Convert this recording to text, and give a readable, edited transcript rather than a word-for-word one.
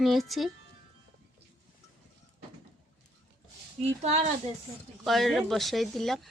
নিয়েছি, কড়াইটা বসাই দিলাম।